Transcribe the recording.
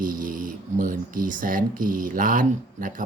กี่หมื่นกี่แสนกี่ล้านนะครับ